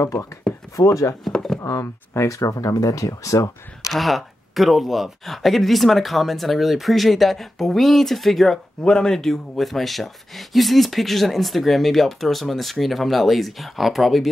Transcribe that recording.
A book. Fooled ya. My ex-girlfriend got me that too. So, haha, good old love. I get a decent amount of comments and I really appreciate that, but we need to figure out what I'm going to do with my shelf. You see these pictures on Instagram, maybe I'll throw some on the screen if I'm not lazy. I'll probably be